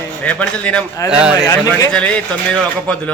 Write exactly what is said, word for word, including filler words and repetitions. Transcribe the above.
రేపటి నుంచి తినం. అదే మరి, అందుకే రేపటి నుంచి తొమ్మిది రోజులు ఒక పొద్దులు.